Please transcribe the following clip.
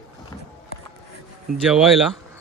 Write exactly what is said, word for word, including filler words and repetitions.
जेवायला.